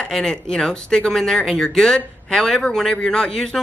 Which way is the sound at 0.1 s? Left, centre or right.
Centre.